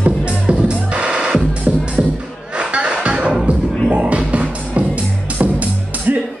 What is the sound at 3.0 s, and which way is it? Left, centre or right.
Music, right.